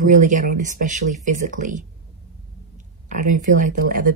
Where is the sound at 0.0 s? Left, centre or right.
Right.